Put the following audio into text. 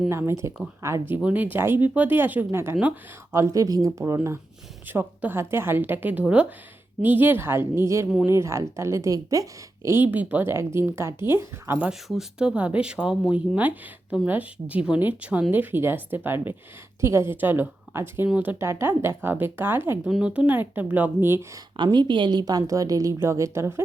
নামে থেকো। আর জীবনে যাই বিপদই আসুক না কেন, অল্পে ভেঙে পড়ো না, শক্ত হাতে হালটাকে ধরো, নিজের হাল, নিজের মনের হাল, তাহলে দেখবে এই বিপদ একদিন কাটিয়ে আবার সুস্থভাবে স্বমহিমায় তোমরা জীবনের ছন্দে ফিরে আসতে পারবে। ঠিক আছে, চলো আজকের মতো টাটা, দেখা হবে কাল একদম নতুন আর একটা ব্লগ নিয়ে। আমি পিয়ালি পান্তুয়া ডেলি ব্লগের তরফে।